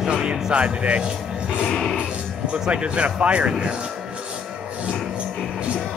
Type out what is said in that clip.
On the inside today. Looks like there's been a fire in there.